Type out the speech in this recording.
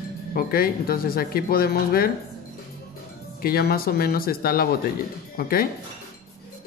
Ok, entonces aquí podemos ver que ya más o menos está la botellita, ok.